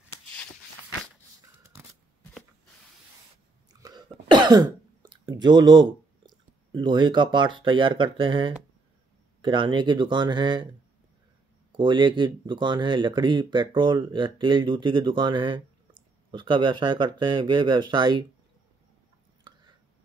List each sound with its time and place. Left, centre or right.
3.8 s cough: centre
9.4 s speech: centre
11.7 s speech: centre
19.5 s whispering: centre